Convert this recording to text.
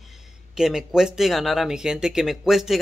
Que me cueste ganar a mi gente, que me cueste.